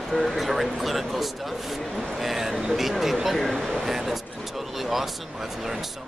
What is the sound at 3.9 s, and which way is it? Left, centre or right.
Speech, centre.